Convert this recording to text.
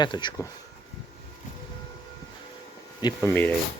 Рулеточку і поміряємо.